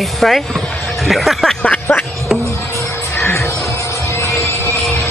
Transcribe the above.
Right? Yeah.